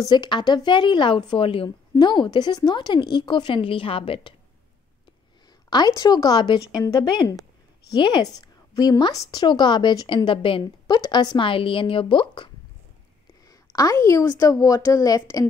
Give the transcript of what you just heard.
Music at a very loud volume. No, this is not an eco-friendly habit. I throw garbage in the bin. Yes, we must throw garbage in the bin. Put a smiley in your book. I use the water left in